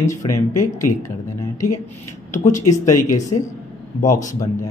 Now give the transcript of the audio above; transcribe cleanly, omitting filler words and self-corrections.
Frame पे click कर देना है, ठीक है। तो कुछ इस तरीके से बॉक्स बन जाए।